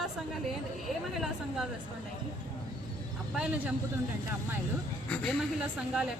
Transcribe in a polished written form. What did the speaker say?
సంఘాలు ఏ మహిళా సంఘాలు రెస్పాండ్ అయ్యి అబ్బాయిలను చంపుతుంటే అమ్మాయిలు ఏ మహిళా సంఘాలు?